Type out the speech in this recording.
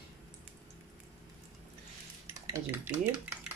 اجي البيض.